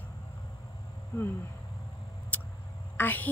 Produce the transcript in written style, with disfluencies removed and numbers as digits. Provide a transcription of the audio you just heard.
I